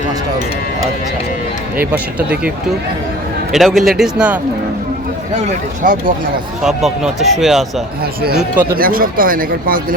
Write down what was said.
5টা হবে। আচ্ছা, এই পাশেরটা দেখি একটু। এটাও কি লেডিস না? এটাও লেডিস, সব বকনা বাচ্চা। সব বকনা বাচ্চা শুয়ে আছে। হ্যাঁ, শুয়ে। দুধ কতটুকু? এক সপ্তাহ হয় না, কেবল 5 দিন।